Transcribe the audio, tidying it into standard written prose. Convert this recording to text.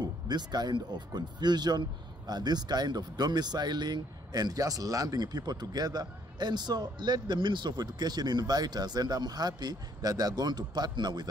This kind of confusion, this kind of domiciling and just lumping people together. And so let the Minister of Education invite us, and I'm happy that they're going to partner with